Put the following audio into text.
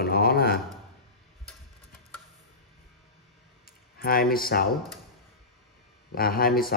Nó là 26 và 26.